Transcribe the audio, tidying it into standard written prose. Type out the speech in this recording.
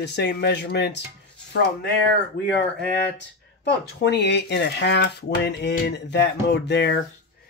The same measurement from there, we are at about 28 and a half when in that mode there.